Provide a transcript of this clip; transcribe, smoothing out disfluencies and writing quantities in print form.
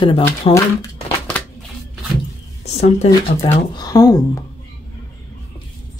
About home. Something about home.